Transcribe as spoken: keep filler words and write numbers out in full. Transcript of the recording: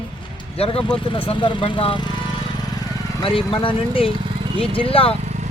జరగబోతున్న సందర్భంగా మరి మన నుండి ఈ జిల్లా.